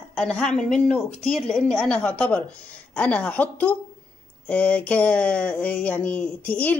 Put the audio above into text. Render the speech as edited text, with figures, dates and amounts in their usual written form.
أنا هعمل منه كتير، لأن أنا هعتبر أنا هحطه يعني تقيل.